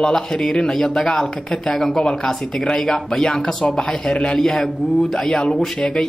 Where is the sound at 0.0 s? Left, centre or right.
Centre.